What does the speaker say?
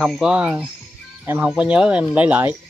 Em không có nhớ em lấy lại.